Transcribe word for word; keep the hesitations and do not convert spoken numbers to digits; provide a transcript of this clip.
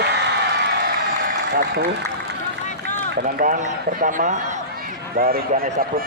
Satu penendang pertama dari Ganesha Putra.